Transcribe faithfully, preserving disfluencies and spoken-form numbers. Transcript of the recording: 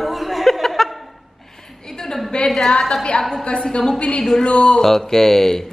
Itu udah beda, tapi aku kasih kamu pilih dulu. Oke.